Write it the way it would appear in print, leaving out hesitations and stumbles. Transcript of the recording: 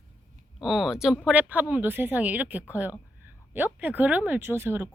좀 포레파붐도 세상에 이렇게 커요. 옆에 걸음을 주어서 그렇고.